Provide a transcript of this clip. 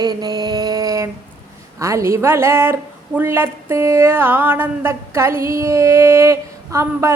அலிவளர் உள்ளத்து ஆனந்தக் கலியே.